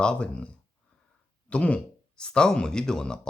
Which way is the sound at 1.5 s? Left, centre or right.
Left.